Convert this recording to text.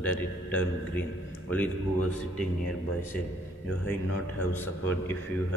That it turned green. Walid, who was sitting nearby, said, "You might not have suffered if you